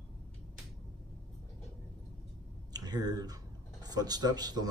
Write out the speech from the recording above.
I hear footsteps, still